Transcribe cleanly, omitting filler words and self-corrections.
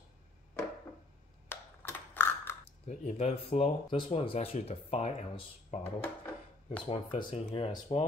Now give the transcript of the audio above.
The Evenflo, this one is actually the 5-ounce bottle. This one fits in here as well.